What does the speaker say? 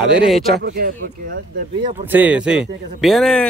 Derecha. Porque desvía, porque Sí, sí. Viene.